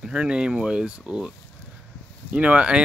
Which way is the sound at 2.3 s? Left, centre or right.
Centre.